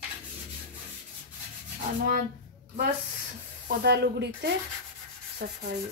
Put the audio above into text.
ᱟᱨ ᱱᱚᱣᱟ ᱵᱟᱥ ᱚᱫᱟ ᱞᱩᱜᱽᱲᱤ ᱛᱮ ᱥᱟᱯᱷᱟ ᱦᱩᱭᱩᱜᱼᱟ᱾